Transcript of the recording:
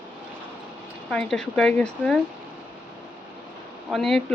পানিটা শুকায় গেছে। অনেক।